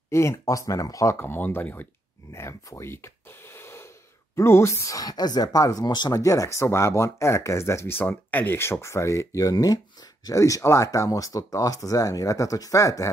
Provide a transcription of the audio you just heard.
Én azt merem halkan mondani, hogy nem folyik. Plusz ezzel párhuzamosan a gyerekszobában elkezdett viszont elég sok felé jönni, és ez is alátámasztotta azt az elméletet, hogy feltehetően